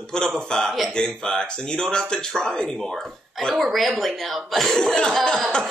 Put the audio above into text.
Put up a fact on GameFAQs, and you don't have to try anymore. I know we're rambling now, but...